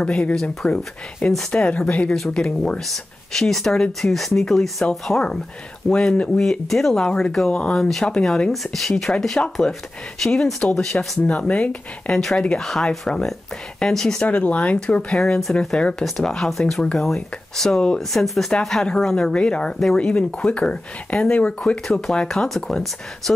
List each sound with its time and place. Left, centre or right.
0.0 s speech: centre
7.1 s speech: centre
11.2 s speech: left
12.6 s speech: centre
14.2 s speech: left
16.0 s speech: centre